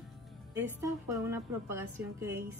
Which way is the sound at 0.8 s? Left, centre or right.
Centre.